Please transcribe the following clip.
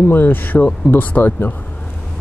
Думаю, що достатньо.